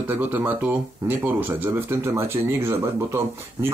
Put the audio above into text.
Tego tematu nie poruszać, żeby w tym temacie nie grzebać, bo to